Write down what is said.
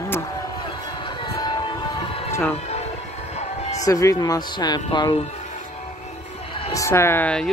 Če se vidimo še pol. Še.